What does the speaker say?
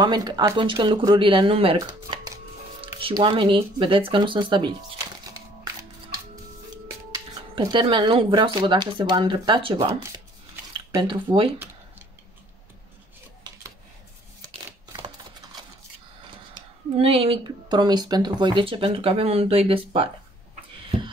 Oameni atunci când lucrurile nu merg. Și oamenii, vedeți că nu sunt stabili. Pe termen lung vreau să văd dacă se va îndrepta ceva pentru voi. Nu e nimic promis pentru voi. De ce? Pentru că avem un 2 de spade.